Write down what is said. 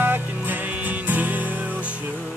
Like an angel should.